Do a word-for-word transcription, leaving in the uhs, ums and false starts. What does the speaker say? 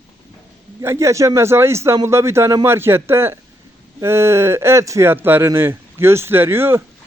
Ya geçen mesela İstanbul'da bir tane markette e, et fiyatlarını gösteriyor.